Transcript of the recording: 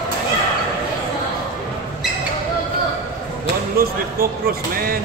Don't lose with cockroach, man.